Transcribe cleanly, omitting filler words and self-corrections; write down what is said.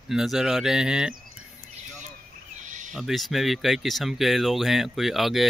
नज़र आ रहे हैं। अब इसमें भी कई किस्म के लोग हैं, कोई आगे।